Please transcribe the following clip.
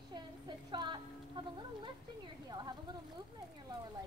Sit trot. Have a little lift in your heel. Have a little movement in your lower leg.